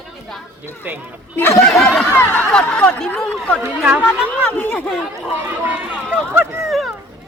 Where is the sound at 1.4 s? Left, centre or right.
Left.